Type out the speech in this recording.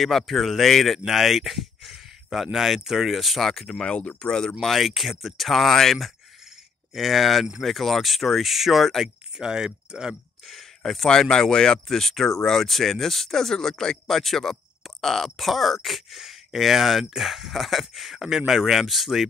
Came up here late at night, about 9:30. I was talking to my older brother, Mike, at the time. And make a long story short, I find my way up this dirt road saying, this doesn't look like much of a park. And I'm in my REM sleep.